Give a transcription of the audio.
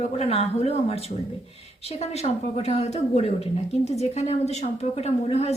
সম্পর্কটা না হলেও আমার চলবে, সেখানে সম্পর্কটা হয়তো গড়ে ওঠে না। কিন্তু যেখানে আমাদের সম্পর্কটা মনে হয়।